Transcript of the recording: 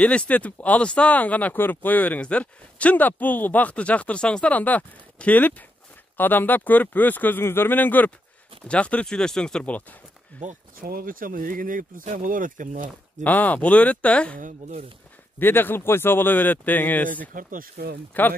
Элестетип, алыстан гана көрүп кое бериңиздер. Чындап бул бакты жактырсаңыздар, анда келип, кадамдап көрүп, өз көзүңүздөр менен көрүп, жактырып сүйлөшсөңүздөр болот. Бак чоңойгуча мына эгин эгип турса боло берет экен мына. А, боло берет да, э? Боло берет. Беде кылып койсо боло берет деңиз. Картошка.